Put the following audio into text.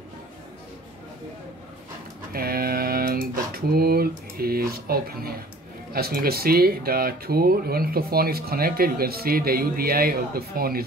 And the tool is open here. As you can see, the tool, once the phone is connected, you can see the UDI of the phone is